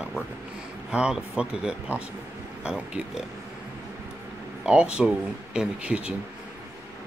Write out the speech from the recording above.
Working. How the fuck is that possible? I don't get that. Also in the kitchen,